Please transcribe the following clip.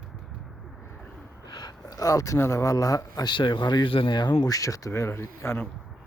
Altına da vallahi aşağı yukarı 100 tane yakın kuş çıktı beyler. Yani.